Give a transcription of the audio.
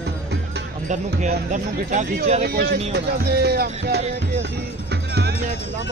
अंदर नु गिट्टा खींचा तो कुछ नहीं होना। से हम कह रहे हैं कि ਅਸੀਂ।